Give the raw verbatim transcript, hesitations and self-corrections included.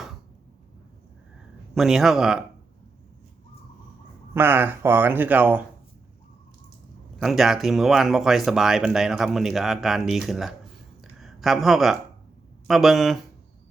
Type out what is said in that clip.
มื้อนี้เราก็ มาพ้อกันคือเก่า หลังจากที่มื้อวานบ่ค่อยสบายปานใดเนาะครับมื้อนี้ก็อาการดีขึ้นละ ครับเราก็ มาเบิ่ง